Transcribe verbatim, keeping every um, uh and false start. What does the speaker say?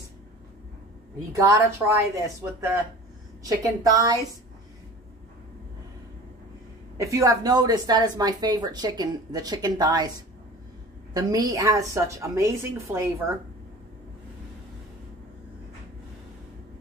You gotta try this with the chicken thighs. If you have noticed, that is my favorite chicken, the chicken thighs. The meat has such amazing flavor.